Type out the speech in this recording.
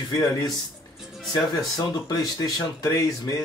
Ver ali se é a versão do PlayStation 3 mesmo.